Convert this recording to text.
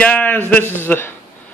Guys, this is